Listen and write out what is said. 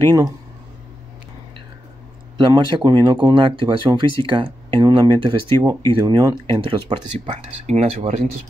La marcha culminó con una activación física en un ambiente festivo y de unión entre los participantes. Ignacio Barrientos.